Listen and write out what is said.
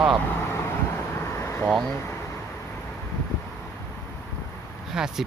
อบ ของ 50